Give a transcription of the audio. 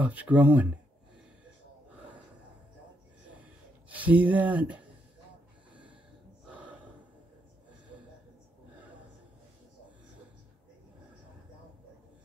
It's growing. See that?